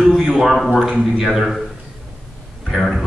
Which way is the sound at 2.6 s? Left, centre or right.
Centre.